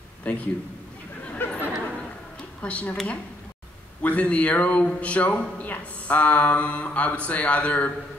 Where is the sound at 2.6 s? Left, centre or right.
Left.